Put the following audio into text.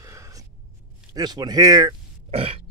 This one here.